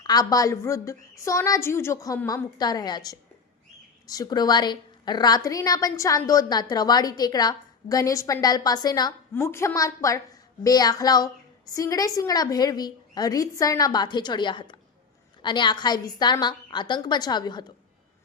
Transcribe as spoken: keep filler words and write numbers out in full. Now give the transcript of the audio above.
આબાલ વૃદ્ધ સોના જીવ જોખમમાં મૂકતા રહ્યા છે. શુક્રવારે રાત્રિના પણ ચાંદોદના ત્રવાડી ટેકરા ગણેશ પંડાલ પાસેના મુખ્ય માર્ગ પર બે આખલાઓ સિંગડે સિંગડા ભેળવી રીતસરના બાથે ચડ્યા હતા અને આખા વિસ્તારમાં આતંક મચાવ્યો હતો.